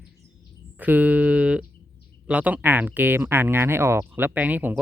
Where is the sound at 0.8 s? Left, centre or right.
Right.